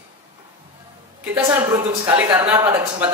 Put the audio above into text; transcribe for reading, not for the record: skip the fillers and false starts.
Kita sangat beruntung sekali karena pada kesempatan